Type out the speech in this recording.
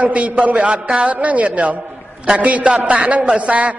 ទីពឹងវាអត់កើតណាញាតិញោម។ អាគិតតៈហ្នឹងដោយសារ